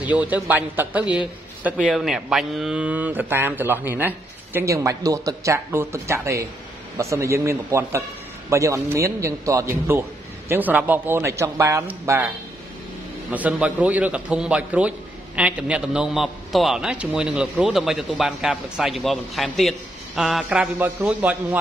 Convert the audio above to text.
យោទៅបាញ់ទឹកទៅវាទឹកវានេះបាញ់ទៅតាមចន្លោះនេះណា។អញ្ចឹងយើងមិនបាច់ដួសទឹកចាក់ដួសទឹកចាក់ទេបើសិនជាយើងមានប្រព័ន្ធទឹកបើយើងអត់មានយើងតយើងដួស។អញ្ចឹងសម្រាប់បងប្អូនដែលចង់បានបាទម៉ាស៊ីនបោចក្រួចឬក៏ធុងបោចក្រួចអាចទំនាក់ទំនងមកផ្ទាល់ណាជាមួយនឹងលោកគ្រូដើម្បីទទួលបានការប្រឹក្សាយោបល់បន្ថែមទៀត។ក្រៅពីបោចក្រួចបោចមាត់។